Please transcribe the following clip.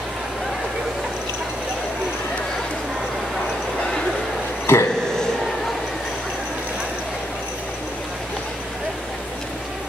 כן.